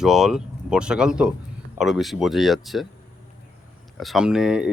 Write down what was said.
জল, বর্ষাকাল তো আরও বেশি বোঝা যাচ্ছে। আর সামনে।